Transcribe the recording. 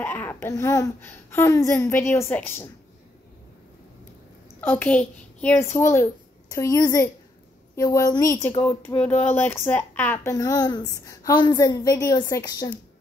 App and Homes and Video section. Okay, here's Hulu. To use it, you will need to go through the Alexa app and Homes and Video section.